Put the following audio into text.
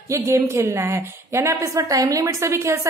ये गेम खेलना है। यानी आप इसमें टाइम लिमिट से भी खेल सकते।